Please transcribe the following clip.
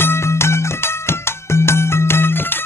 (no speech)